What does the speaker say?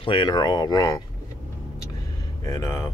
Playing her all wrong. And